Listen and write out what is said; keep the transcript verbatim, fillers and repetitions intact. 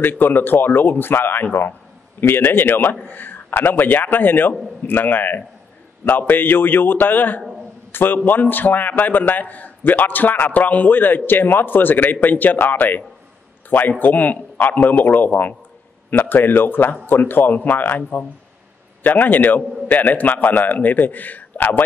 ដូចគុណធម៌លោកមិនស្មើអញផង មានទេញាតិញោម? អាហ្នឹងប្រយ័ត្នណាញាតិញោម ហ្នឹងហើយ។ ដល់ពេលយូរយូរទៅធ្វើបុណ្យឆ្លាតហើយ ប៉ុន្តែវាអត់ឆ្លាតអាត្រង់មួយដែលចេះមកធ្វើសេចក្តីពេញចិត្តអត់ទេ ថ្វាយអង្គមអត់មើលមុខលោកផង នឹកឃើញលោកខ្លះគុណធម៌មិនស្មើអញផង អញ្ចឹងណាញាតិញោម។ តែអានេះអាត្មាគាត់នេះទេ អ្វី។